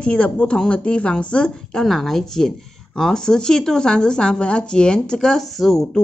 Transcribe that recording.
题的不同的地方是要拿来减哦，17度33分要减这个15度。